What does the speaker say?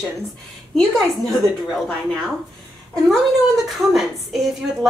You guys know the drill by now. And let me know in the comments if you would like.